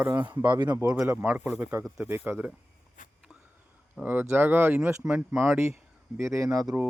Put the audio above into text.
ಬಾವಿನ ಬೋರ್ವೆಲ್ಲ ಮಾಡ್ಕೊಳ್ಬೇಕಾಗುತ್ತೆ ಬೇಕಾದರೆ. ಜಾಗ ಇನ್ವೆಸ್ಟ್ಮೆಂಟ್ ಮಾಡಿ ಬೇರೆ ಏನಾದರೂ.